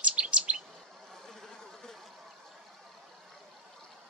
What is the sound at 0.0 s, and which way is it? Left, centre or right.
Chirp, right.